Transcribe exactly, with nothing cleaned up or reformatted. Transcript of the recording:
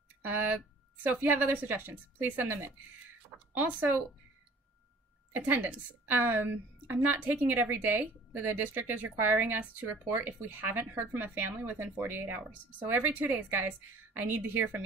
Uh, so if you have other suggestions, please send them in. Also, attendance. Um, I'm not taking it every day. The district is requiring us to report if we haven't heard from a family within forty-eight hours. So every two days, guys, I need to hear from you.